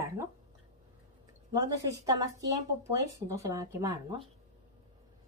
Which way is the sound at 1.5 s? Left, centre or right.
Centre.